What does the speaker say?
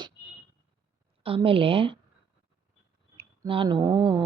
ಆಮೇಲೆ ನಾನು.